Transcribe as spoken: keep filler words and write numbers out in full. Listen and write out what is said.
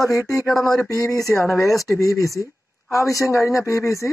വീട്ടിൽ കിടന്ന ഒരു P V C ആണ്, waste P V C. ആവശ്യം കഴിഞ്ഞ P V C.